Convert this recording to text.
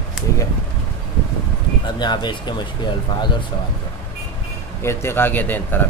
ठीक है। अब यहाँ पे इसके मुश्किल अल्फाज और सवाल जवाब। इर्तिक़ा कहते हैं।